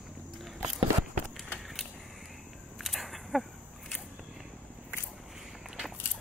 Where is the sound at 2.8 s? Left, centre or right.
Centre.